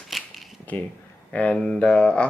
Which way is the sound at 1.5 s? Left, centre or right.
Centre.